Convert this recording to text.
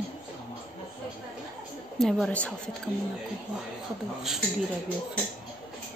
Не, барои салфетка монаку. Худо, хушрӯ гира биёхе.